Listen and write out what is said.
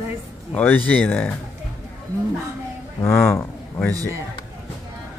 美味しいね。うん、美味しい。